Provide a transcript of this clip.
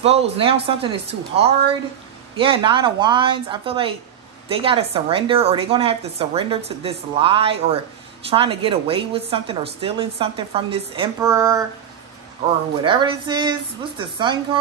Exposed. Now something is too hard. Yeah, Nine of Wands. I feel like they got to surrender, or they're going to have to surrender to this lie, or trying to get away with something, or stealing something from this emperor, or whatever this is. What's the Sun card?